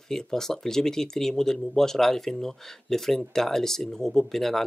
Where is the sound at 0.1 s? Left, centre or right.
Centre.